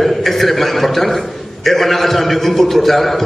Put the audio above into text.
Extrêmement importante et on a attendu un peu trop tard.